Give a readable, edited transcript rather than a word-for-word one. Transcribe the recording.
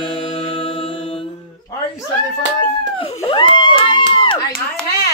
Are you 75? Are you 10?